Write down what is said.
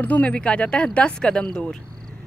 उर्दू में भी कहा जाता है 10 कदम दूर।